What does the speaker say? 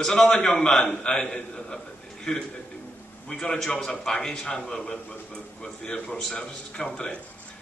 There's another young man who we got a job as a baggage handler with the Airport Services Company.